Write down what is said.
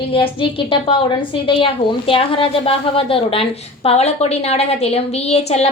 S G. கிட்டப்பாவுடன் சீதையாகவும், Thyagaraja பாகவதருடன் Pavalakodi நாடகத்திலும், வி.ஏ.